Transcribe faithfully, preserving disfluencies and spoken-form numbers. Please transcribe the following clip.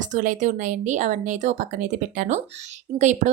వస్తువులు అయితే ఉన్నాయండి. అవన్నీ అయితే ఓ పక్కనైతే పెట్టాను. ఇంకా ఇప్పుడు.